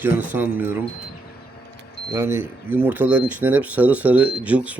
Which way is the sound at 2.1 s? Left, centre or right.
Centre.